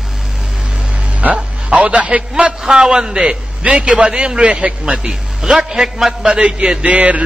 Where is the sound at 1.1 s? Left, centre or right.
Right.